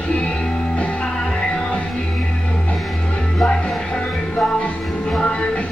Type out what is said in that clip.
Keep eye on you like a hurt, lost, and blind.